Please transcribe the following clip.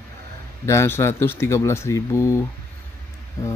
Dan 113.000.